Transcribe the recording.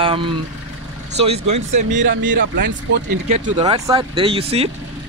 So he's going to say mira, mira, blind spot, indicate to the right side. There you see it.